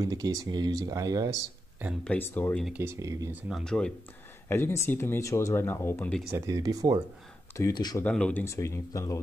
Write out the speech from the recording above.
In the case you are using iOS, and Play Store in the case you are using Android. As you can see, to me it shows right now open because I did it before. To you to show downloading, so you need to download.